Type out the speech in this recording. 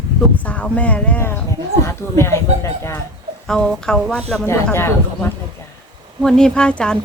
ลูกสาวแม่แล้ว แม่ก็สาธุแม่ให้เพิ่นแล้วจ้า เอาเขาวัดแล้วมัน จ้า บ่ค่ะ จ้าเขาวัดแล้วจ้า งวดนี้พระอาจารย์